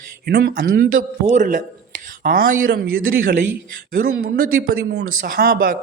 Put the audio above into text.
இன்னும் அந்த போரில் 1000 எதிரிகளை வெறும் 313 சஹாபாக்கள்.